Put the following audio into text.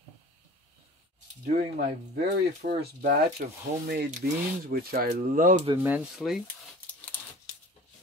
Doing my very first batch of homemade beans, which I love immensely.